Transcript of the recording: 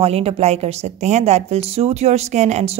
Emollient apply कर सकते हैं that will soothe your skin and।